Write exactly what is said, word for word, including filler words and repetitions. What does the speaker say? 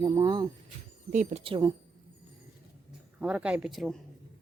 நம்ம இதையும் பிரிச்சிருவோம், அவரைக்காய் பிரிச்சிருவோம்.